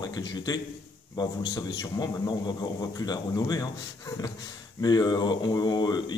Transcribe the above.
Laquelle j'étais. Bah, vous le savez sûrement, maintenant on va plus la renommer, hein. Mais